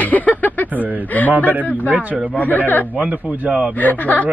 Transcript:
The mom better be rich or the mom better have a wonderful job, yo, for real.